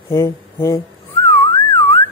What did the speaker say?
He, he.